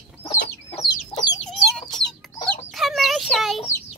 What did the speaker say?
Little chick. Oh, camera shy.